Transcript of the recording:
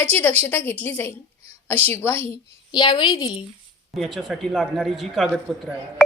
याची दक्षता घेतली जाईल, अशी ग्वाही यावेळी दिली. याच्यासाठी लागणारी जी कागदपत्र आहेत.